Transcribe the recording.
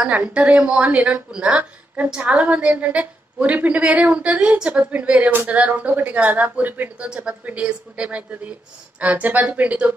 అని అంటారేమో అని నేను అనుకున్నా. కానీ చాలా మంది ఏంటంటే పూరి పిండి వేరే ఉంటుంది, చపాతి పిండి వేరే ఉంటుందా, రెండు ఒకటి కాదా, పూరి పిండితో చపాతి పిండి వేసుకుంటే ఏమవుతుంది, చపాతి పిండితో.